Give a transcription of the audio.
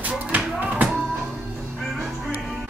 Village Green.